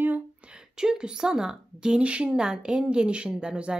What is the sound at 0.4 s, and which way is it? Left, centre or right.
A woman's voice, right.